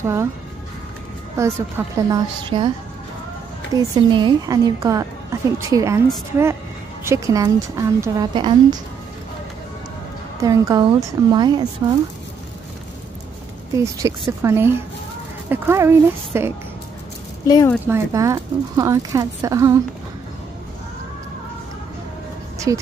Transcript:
Well. Those were popular last year. These are new, and you've got, I think, two ends to it. Chicken end and a rabbit end. They're in gold and white as well. These chicks are funny. They're quite realistic. Leo would like that. Our cats at home.